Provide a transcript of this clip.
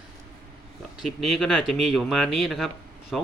คลิปนี้ก็น่าจะมีอยู่ประมาณนี้นะครับ